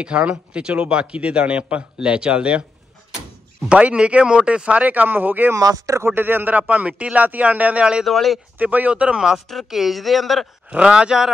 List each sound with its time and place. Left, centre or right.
0.0 s a man's voice: right
3.6 s a man's voice: right
5.5 s speech: right
6.0 s a man's voice: right
6.7 s a man's voice: right
8.0 s speech: centre
8.5 s a man's voice: right; by 9.4 s centre
9.5 s speech: centre
10.7 s speech: centre